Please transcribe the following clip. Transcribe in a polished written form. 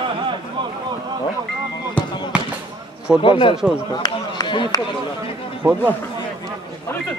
Fotbal sau ce au jucat? Fotbal?